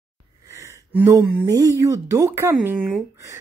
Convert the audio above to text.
No meio do caminho,